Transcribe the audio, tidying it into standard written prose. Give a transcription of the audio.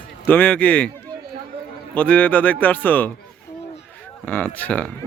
তুমিও কি প্রতিযোগিতা দেখতে আসছো? আচ্ছা।